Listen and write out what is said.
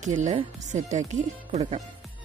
ബാക്കിയെല്ലാം സെറ്റാക്കി കൊടുക്കാം.